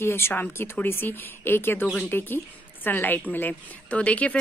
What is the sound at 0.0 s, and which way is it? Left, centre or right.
A woman's voice, left.